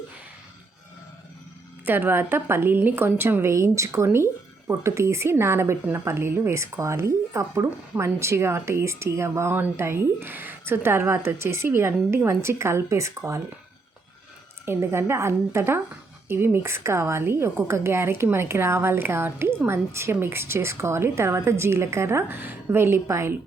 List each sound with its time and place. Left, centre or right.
1.8 s a woman's voice: right
3.5 s a woman's voice: right
14.6 s a woman's voice: right